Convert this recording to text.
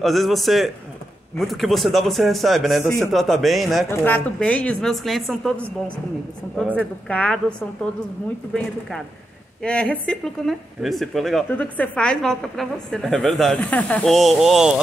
Às vezes você... Muito que você dá, você recebe, né? Então você trata bem, né? Eu trato bem e os meus clientes são todos bons comigo. São todos educados, são todos muito bem educados. É recíproco, né? Recíproco, é legal. Tudo que você faz volta pra você, né? É verdade. Ô,